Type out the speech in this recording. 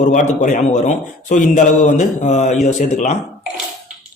ஒரு வாரத்துக்கு குறையாமல் வரும். ஸோ இந்த அளவு வந்து இதை சேர்த்துக்கலாம்.